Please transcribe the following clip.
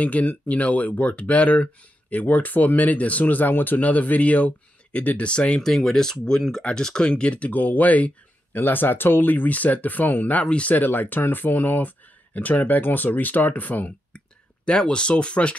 Thinking, you know, it worked better. It worked for a minute. Then as soon as I went to another video, it did the same thing where this wouldn't, I just couldn't get it to go away unless I totally reset the phone. Not reset it, like turn the phone off and turn it back on. So restart the phone. That was so frustrating.